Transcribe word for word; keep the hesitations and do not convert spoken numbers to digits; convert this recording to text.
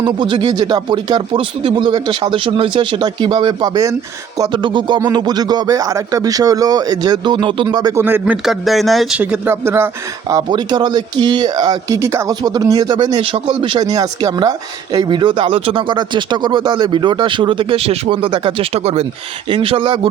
উপযোগী, যেটা পরীক্ষার প্রস্তুতিমূলক একটা সাজেশন রয়েছে, সেটা কিভাবে পাবেন, কতটুকু কমন উপযোগী হবে। আর একটা বিষয় হলো, যেহেতু নতুনভাবে কোনো অ্যাডমিট কার্ড দেয় নাই, সেক্ষেত্রে আপনারা পরীক্ষার হলে কি কি কি কাগজপত্র নিয়ে যাবেন, এই সকল বিষয় নিয়ে আজকে আমরা এই ভিডিওতে আলোচনা করার চেষ্টা করব। তাহলে ভিডিওটা শুরু থেকে শেষ পর্যন্ত দেখার চেষ্টা করবেন ইনশাল্লাহ।